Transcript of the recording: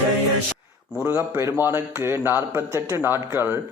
முருகப்பெருமானுக்கு 48 நாட்கள்.